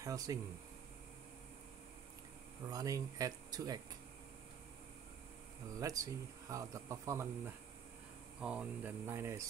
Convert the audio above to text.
Helsing running at 2x. Let's see how the performance on the 9S.